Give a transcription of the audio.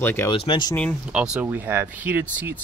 Like I was mentioning, also we have heated seats.